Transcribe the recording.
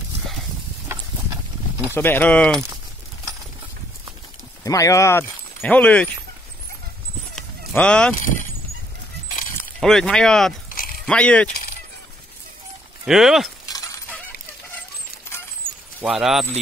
Um soberano. Tem maiado. Tem rolete. Ah. Rolete maiado. Maiete. Ema. O arado.